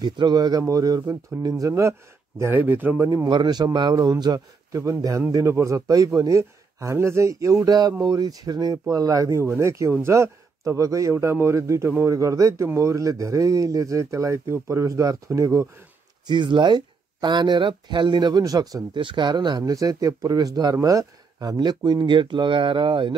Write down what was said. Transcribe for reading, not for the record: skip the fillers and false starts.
भित्र गएका मौरीहरू पनि थुनिन्छन् र धेरै भित्र पनि मर्ने सम्भावना हुन्छ, त्यो पनि ध्यान दिनुपर्छ। तैपनि हामीले चाहिँ एउटा मौरी छिर्ने प्वाल राखिदियौँ भने के हुन्छ, तपाईँको एउटा मौरी दुईटा मौरी गर्दै त्यो मौरीले धेरैले चाहिँ त्यसलाई त्यो प्रवेशद्वार थुनेको चिजलाई तानेर फ्यालिदिन पनि सक्छन्। त्यसकारण हामीले चाहिँ त्यो प्रवेशद्वारमा हामीले क्विन गेट लगाएर हैन।